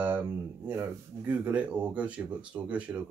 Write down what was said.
You know, Google it or go to your bookstore, go to your local.